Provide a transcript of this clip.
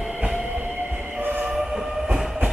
(no speech)